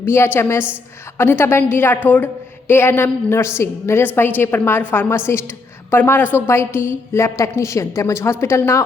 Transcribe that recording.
BHMS, Anitaben D Rathod, ANM nursing, Nareshbhai જે Parmar, pharmacist, Parmar અશોકભાઈ T, lab technician તેમજ હોસ્પિટલના.